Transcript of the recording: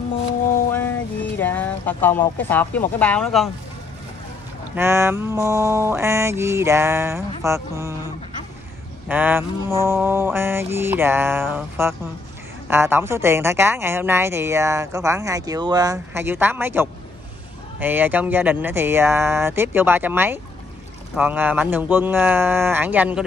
Mô A Di Đà Phật. Còn một cái sọt với một cái bao nữa con. Nam mô A Di Đà Phật. Nam mô A Di Đà Phật. Tổng số tiền thả cá ngày hôm nay thì có khoảng 2 triệu 8 mấy chục. Thì trong gia đình thì tiếp vô 300 mấy. Còn Mạnh Thường Quân ẩn danh của.